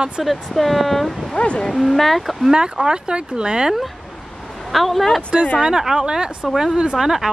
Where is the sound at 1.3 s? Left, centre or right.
Left.